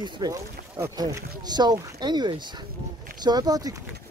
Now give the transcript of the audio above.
Okay. So anyways, so about the